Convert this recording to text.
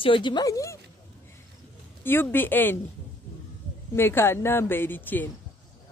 Ogimanyi UBN meka namba eri kyeno?